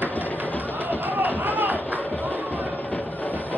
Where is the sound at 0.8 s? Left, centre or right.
Right.